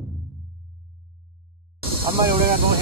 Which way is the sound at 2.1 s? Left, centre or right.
Centre.